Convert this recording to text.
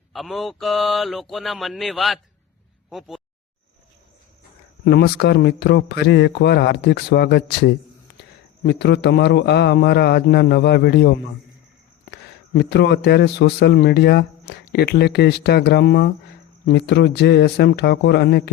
અમુક લોકોના મનની વાત હું નમસ્કાર મિત્રો, ફરી એકવાર હાર્દિક સ્વાગત છે મિત્રો તમારું આ અમારા આજના નવા વિડીયોમાં. મિત્રો, અત્યારે સોશિયલ મીડિયા એટલે કે ઇન્સ્ટાગ્રામમાં મિત્રો જે SM Thakor અને